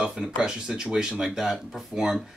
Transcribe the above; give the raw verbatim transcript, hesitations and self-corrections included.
In a pressure situation like that and perform.